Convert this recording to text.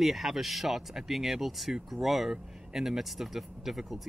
Have a shot at being able to grow in the midst of difficulty.